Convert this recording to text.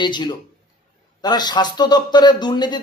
চেয়েছিল। তারা স্বাস্থ্য দপ্তরের দুর্নীতি।